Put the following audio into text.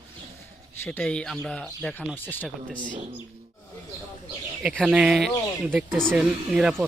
সেটাই আমরা দেখানোর চেষ্টা করতেছি। এখানে দেখতেছেন নিরাপদ।